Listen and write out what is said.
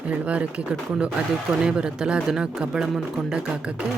ಎಳ್ವಾರಕ್ಕೆ ಕಟ್ಕೊಂಡು ಅದು ಕೊನೆ ಬರುತ್ತಲ್ಲ, ಅದನ್ನು ಕಬ್ಬಾಳಮ್ಮನ ಕೊಂಡಕ್ಕೆ ಹಾಕೋಕ್ಕೆ.